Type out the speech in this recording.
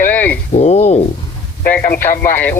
เลย โอ้ แต่กำชับว่าให้